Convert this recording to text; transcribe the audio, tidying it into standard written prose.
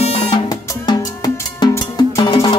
(no speech)